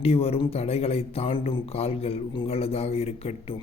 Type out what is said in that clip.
வரும் தடைகளை தாண்டும் கால்கள் உங்களதாக இருக்கட்டும்.